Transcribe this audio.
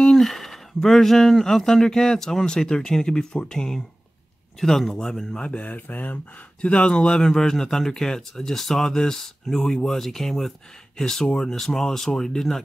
Version of Thundercats. I want to say 13. It could be 14. 2011, my bad, fam. 2011 version of Thundercats. I just saw this, knew who he was. He came with his sword and a smaller sword. He did not